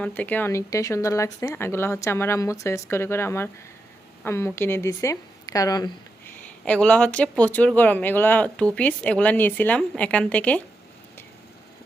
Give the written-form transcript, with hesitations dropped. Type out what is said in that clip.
আমার থেকে অনেকটাই সুন্দর লাগছে। এগুলো হচ্ছে আমার আম্মু চয়েস করে করে আমার আম্মু কিনে দিছে, কারণ এগুলা হচ্ছে প্রচুর গরম। এগুলা 2 পিস এগুলা নিয়েছিলাম এখান থেকে।